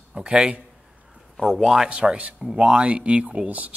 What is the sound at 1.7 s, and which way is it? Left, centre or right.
Speech, centre.